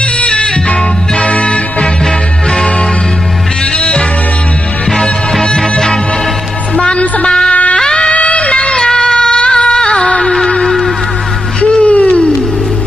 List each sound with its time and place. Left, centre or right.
0.3 s music: left
3.7 s music: left
5.6 s music: centre
6.8 s music: left
7.8 s music: left
8.7 s music: centre
10.3 s music: centre
11.6 s music: left